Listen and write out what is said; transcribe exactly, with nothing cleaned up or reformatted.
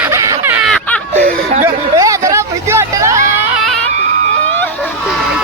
ए, जरा भीती वाटते ना.